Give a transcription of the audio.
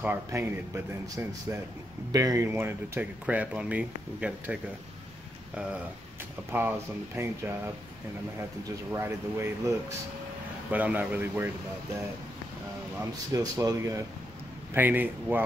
Car painted, but then since that bearing wanted to take a crap on me, we got to take a pause on the paint job, and I'm gonna have to just ride it the way it looks. But I'm not really worried about that. I'm still slowly gonna paint it while